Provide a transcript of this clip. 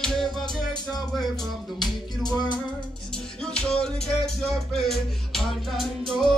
Never get away from the wicked works. You surely get your pay, and I know.